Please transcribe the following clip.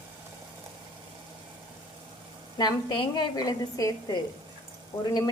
நாம் தேங்காய் விழுது சேர்த்து ஒரு நிமிடம்.